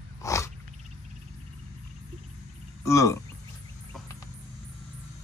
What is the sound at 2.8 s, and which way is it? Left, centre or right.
Speech, centre.